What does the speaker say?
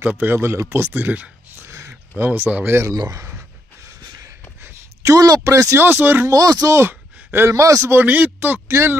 Está pegándole al poste. Vamos a verlo. Chulo, precioso, hermoso. El más bonito. ¿Quién